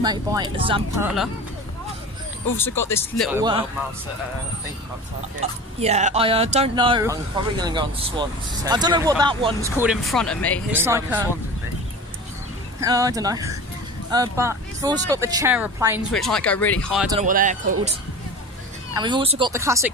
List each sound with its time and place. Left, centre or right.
0.0 s speech: centre
2.5 s speech: centre
3.3 s speech: centre
5.4 s speech: centre
10.7 s speech: centre
12.8 s speech: centre
17.1 s speech: right
18.9 s speech: centre